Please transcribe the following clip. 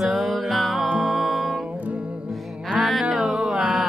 So long, I know.